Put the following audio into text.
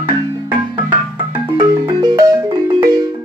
(no speech)